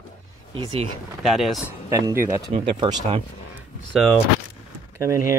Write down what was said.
Easy that is. That didn't do that to me the first time. So come in here.